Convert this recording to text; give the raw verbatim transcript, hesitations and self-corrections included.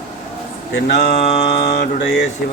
தென்னாடுடைய சிவ.